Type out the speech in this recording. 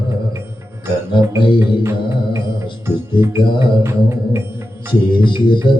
ఘనమైన స్తుతిగానం చేసిన.